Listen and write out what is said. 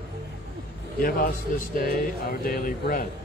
Give us this day our daily bread.